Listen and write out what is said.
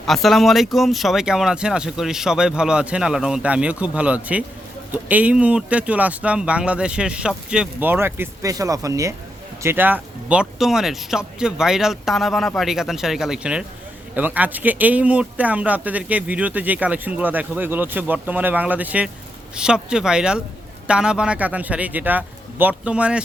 আসসালামু আলাইকুম, সবাই কেমন আছেন? আশা করি সবাই ভালো আছেন। আল্লাহর রহমতে আমিও খুব ভালো আছি। তো এই মুহূর্তে চলে আসলাম বাংলাদেশের সবচেয়ে বড় একটি স্পেশাল অফার নিয়ে, যেটা বর্তমানের সবচেয়ে ভাইরাল তানাবানা পাড়ি কাতান শাড়ি কালেকশনের। এবং আজকে এই মুহূর্তে আমরা আপনাদেরকে ভিডিওতে যে কালেকশনগুলো দেখাবো, এগুলো হচ্ছে বর্তমানে বাংলাদেশের সবচেয়ে ভাইরাল তানাবানা কাতান শাড়ি, যেটা বর্তমানে।